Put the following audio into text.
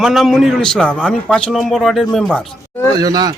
আমার নাম মনিরুল ইসলাম, আমি 5 নম্বর ওয়ার্ডের মেম্বার।